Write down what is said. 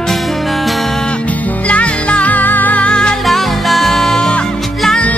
La la la la la.